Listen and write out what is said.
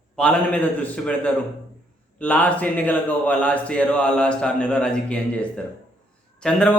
పాలన మీద దృష్టి పెడతారు. లాస్ట్ ఎన్నికలకు లాస్ట్ ఇయర్ ఆ లాస్ట్ 6 నెలలు రాజకీయం చేస్తారు. చంద్రబాబు.